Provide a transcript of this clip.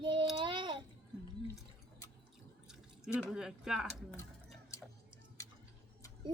Ih, boleh.